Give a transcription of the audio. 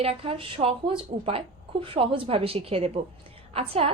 রাখার সহজ উপায় খুব সহজভাবে শিখিয়ে দেব। আচ্ছা।